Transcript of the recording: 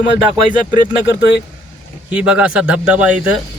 तुम्हाला दाखवायचा प्रयत्न करतोय. ही बघा, असा धबधबा आहे इथं.